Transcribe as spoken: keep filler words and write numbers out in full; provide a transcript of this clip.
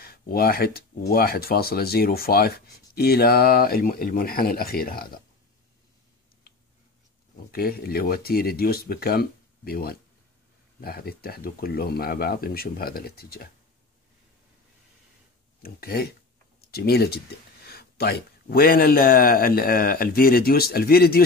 واحد، واحد فاصلة صفر خمسة إلى المنحنى الأخير هذا، okay، اللي هو T reduced بكم؟ ب واحد. لاحظ يتحدوا كلهم مع بعض، يمشون بهذا الاتجاه. Okay، جميلة جدا. طيب، وين ال V reduced؟ ال V reduced.